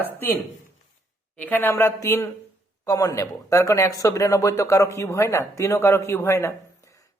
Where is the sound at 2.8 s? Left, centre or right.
Left.